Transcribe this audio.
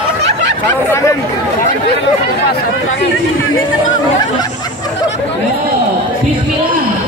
Sarung tangan, sarung tangan langsung lepas, sarung tangan. Yo, bismillah.